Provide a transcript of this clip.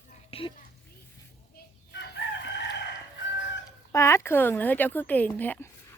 ปาดเคิงเลยเจ้าคือเก่งแท้